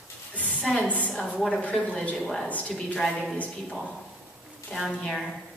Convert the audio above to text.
Sense of what a privilege it was to be driving these people down here.